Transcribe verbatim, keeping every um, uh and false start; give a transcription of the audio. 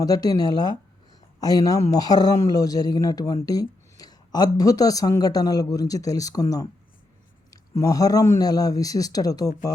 మొదటి నెల అయిన మొహర్రంలో జరిగినటువంటి అద్భుత సంఘటనల గురించి తెలుసుకుందాం. మొహర్రం నెల విశిష్టతతో.